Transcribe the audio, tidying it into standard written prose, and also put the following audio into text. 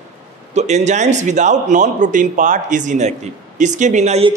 तो enzymes without non protein part is inactive, इसके बिना ये।